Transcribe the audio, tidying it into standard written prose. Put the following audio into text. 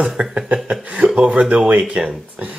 over the weekend.